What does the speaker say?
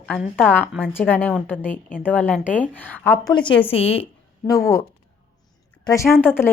అంతా మంచిగానే ఉంటుంది. ఎందువల్లంటే అప్పులు చేసి నువ్వు ప్రశాంతత.